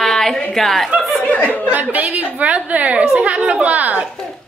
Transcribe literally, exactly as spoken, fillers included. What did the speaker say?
I got my baby brother. Say hi to the vlog.